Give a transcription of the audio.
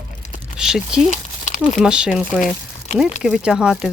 В шитті, ну, з машинкою, нитки витягати.